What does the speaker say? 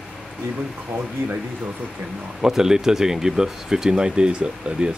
Even corgi like this also cannot. What's the latest you can give birth? 59 days earliest.